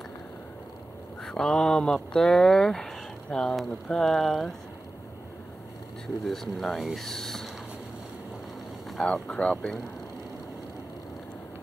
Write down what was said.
From up there, down the path, to this nice outcropping.